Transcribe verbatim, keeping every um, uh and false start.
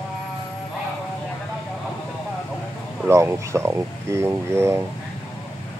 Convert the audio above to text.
Lộn xộn Kiên Giang.